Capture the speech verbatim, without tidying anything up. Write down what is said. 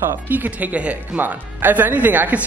Tough. He could take a hit, come on. If anything, I could see